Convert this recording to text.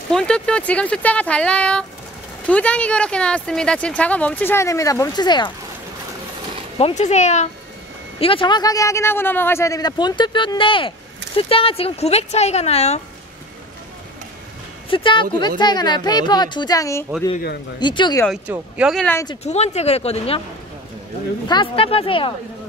본투표 지금 숫자가 달라요. 두 장이 그렇게 나왔습니다. 지금 작업 멈추셔야 됩니다. 멈추세요. 멈추세요. 이거 정확하게 확인하고 넘어가셔야 됩니다. 본투표인데 숫자가 지금 900 차이가 나요. 숫자가 900 차이가 나요. 페이퍼가 두 장이. 어디 얘기하는 거예요? 이쪽이요, 이쪽. 여기 라인 지금 두 번째 그랬거든요. 다 스탑하세요.